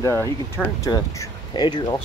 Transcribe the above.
You can turn to Adriel.